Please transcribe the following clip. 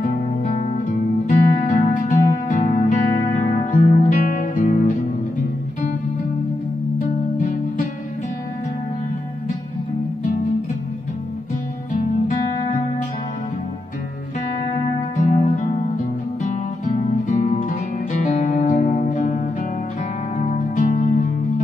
(no speech)